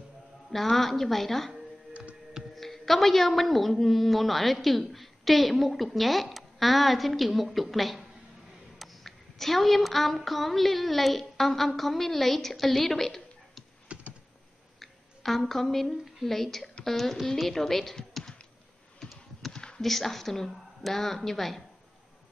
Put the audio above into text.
Đó, như vậy đó. Còn bây giờ mình muốn muốn nói là chữ trễ một chút nhé. À, thêm chữ một chút này. Tell him I'm coming late. I'm coming late a little bit. I'm coming late a little bit this afternoon. Đó, như vậy.